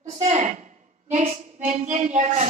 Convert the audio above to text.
Understand? Next, व्यंजन या।